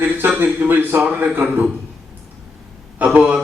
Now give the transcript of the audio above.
തിരിച്ചറിഞ്ഞിരിക്കുമ്പോൾ ഈ സാറിനെ കണ്ടു. അപ്പോൾ.